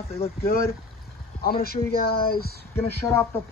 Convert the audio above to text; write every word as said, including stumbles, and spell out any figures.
They look good. I'm gonna show you guys, gonna shut off the